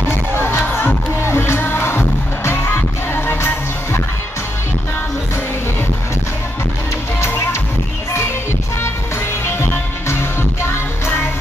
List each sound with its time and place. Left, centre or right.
0.4 s music: left
7.2 s music: left
9.4 s music: left